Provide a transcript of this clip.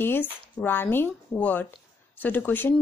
Is rhyming word. So the question.